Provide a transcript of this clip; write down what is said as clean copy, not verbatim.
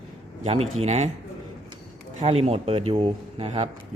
ย้ำอีกทีนะ ถ้ารีโมทเปิดอยู่นะครับ